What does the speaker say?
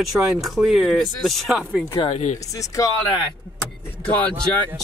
Try and clear the shopping cart here. This is called